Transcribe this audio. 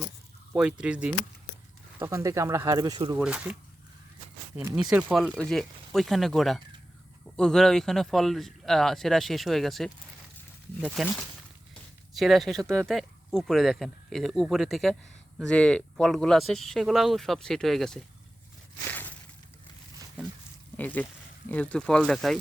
35 দিন, তখন থেকে আমরা হারভেস্ট শুরু করেছি। নিচের ফল ওই যে ওইখানে গোড়া, ওই গোড়া ওইখানে ফল ছেঁড়া শেষ হয়ে গেছে। দেখেন ছেঁড়া শেষ হতে হতে উপরে দেখেন, এই যে উপরে থেকে যে ফলগুলো আছে সেগুলোও সব সেট হয়ে গেছে। এই যে একটু ফল দেখাই।